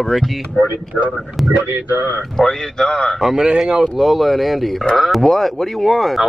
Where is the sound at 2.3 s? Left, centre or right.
Centre.